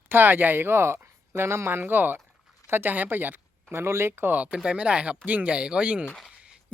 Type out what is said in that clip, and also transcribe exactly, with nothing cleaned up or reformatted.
ถ้าใหญ่ก็เรื่องน้ำมันก็ ถ้าจะให้ประหยัดเหมือนรถเล็กก็เป็นไปไม่ได้ครับ ยิ่งใหญ่ก็ยิ่ง